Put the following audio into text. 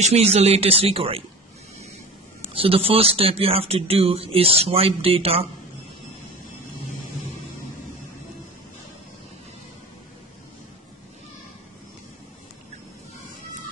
Which means the latest recovery. So the first step you have to do is swipe data.